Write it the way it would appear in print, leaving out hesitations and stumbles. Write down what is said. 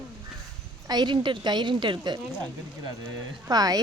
ஐரின்ட்டு இருக்கு, ஐரின்ட்டு இருக்கு. பா.